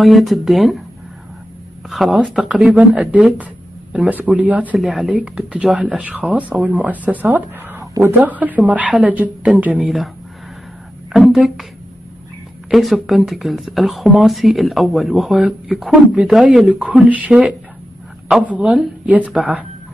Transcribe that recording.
الدين، خلاص تقريبا أديت المسؤوليات اللي عليك باتجاه الأشخاص أو المؤسسات، وداخل في مرحلة جدا جميلة. عندك Ace of Pentacles الخماسي الأول، وهو يكون بداية لكل شيء أفضل يتبعه.